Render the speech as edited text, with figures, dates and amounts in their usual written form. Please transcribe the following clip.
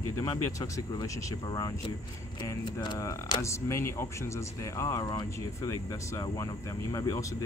There might be a toxic relationship around you, and as many options as there are around you, I feel like that's one of them. You might be also